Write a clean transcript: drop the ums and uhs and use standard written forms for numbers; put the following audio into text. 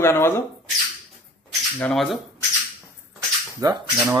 गाणं वाजव, गाणं वाजव, जा गाणं.